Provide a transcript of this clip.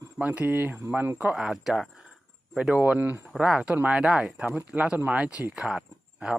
บางทีมันก็อาจจะ ไปโดนรากต้นไม้ได้ทำให้รากต้นไม้ฉีกขาดนะครับ